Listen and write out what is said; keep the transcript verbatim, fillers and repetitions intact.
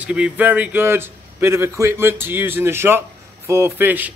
It's gonna be very good bit of equipment to use in the shop for fish.